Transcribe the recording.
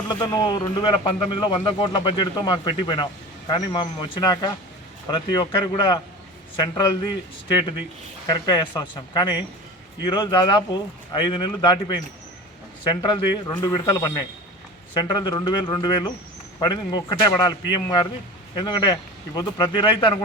కోట్లతో నువ్వు 2019లో 100 కోట్ల బడ్జెట్తో మాకు పెట్టిపోయినావు. కానీ మేము వచ్చినాక ప్రతి ఒక్కరు కూడా సెంట్రల్ది స్టేట్ది కరెక్ట్గా వేస్తూ వచ్చాం. కానీ ఈరోజు దాదాపు 5 నెలలు దాటిపోయింది. సెంట్రల్ది 2 విడతలు పడినాయి. సెంట్రల్ది 2000 2000 పడింది, ఇంకొకటే పడాలి పిఎం గారిది. ఎందుకంటే ఇప్పుడు ప్రతి రైతు.